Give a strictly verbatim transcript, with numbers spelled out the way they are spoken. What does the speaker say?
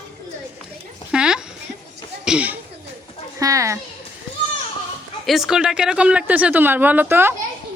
হ্যাঁ হ্যাঁ, স্কুলটা কিরকম লাগতেছে তোমার বলো তো?